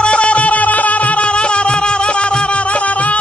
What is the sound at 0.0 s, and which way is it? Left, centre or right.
Music, left.